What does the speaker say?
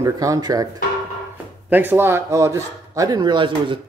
Under contract. Thanks a lot. Oh, I didn't realize it was a